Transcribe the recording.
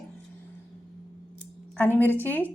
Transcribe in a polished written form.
आणि मिरची.